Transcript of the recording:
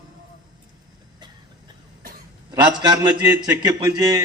राजकारणाचे चक्के पंजे.